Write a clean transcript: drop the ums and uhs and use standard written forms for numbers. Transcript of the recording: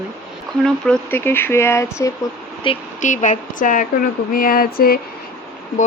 এখনও প্রত্যেকে শুয়ে আছে, প্রত্যেকটি বাচ্চা এখনও ঘুমিয়ে আছে।